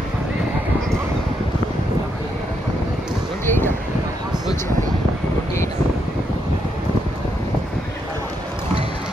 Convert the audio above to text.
28 28.